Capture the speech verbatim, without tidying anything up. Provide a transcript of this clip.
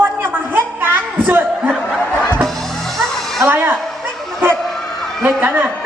คนเนี่ยมาเฮ็ดกัน ช่วย อะไรอ่ะ เห็ด เห็ดกันอ่ะ